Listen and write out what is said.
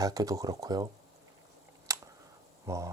대학교도 그렇고요. 뭐.